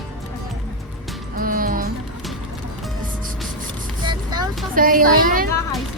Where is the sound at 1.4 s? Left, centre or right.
Right.